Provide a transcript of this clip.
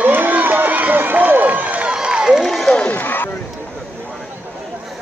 Anybody can score. Anybody.